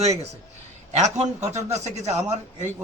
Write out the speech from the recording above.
হয়ে গেছে। এখন ঘটনা হচ্ছে কি যে আমার এই।